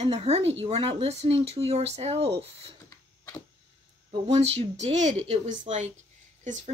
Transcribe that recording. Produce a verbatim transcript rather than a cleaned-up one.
And the Hermit, you are not listening to yourself. But once you did, it was like, because for